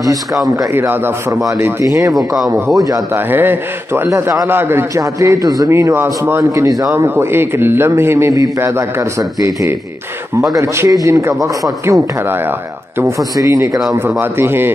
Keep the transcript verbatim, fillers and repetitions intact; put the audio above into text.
जिस काम का इरादा फरमा लेते हैं वो काम हो जाता है। तो अल्लाह ताला अगर चाहते तो ज़मीन व आसमान के निज़ाम को एक लम्हे में भी पैदा कर सकते थे, मगर छः दिन का वक्फ़ा क्यों ठहराया? तो मुफस्सिरीन कराम फरमाते हैं।